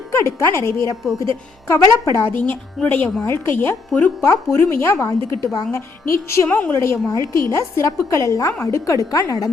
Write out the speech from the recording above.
அடுக்கடுக்கா நிறைவேற போகுது. கவலைப்படாதீங்க. உங்களுடைய வாழ்க்கையை பொறுப்பா பொறுமையா வாழ்ந்துக்கிட்டு வாங்க. நிச்சயமா உங்களுடைய வாழ்க்கையில சிறப்புகள் எல்லாம் அடுக்கடுக்கா நடந்து.